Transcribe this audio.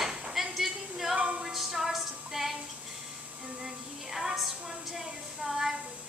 And didn't know which stars to thank. And then he asked one day if I would.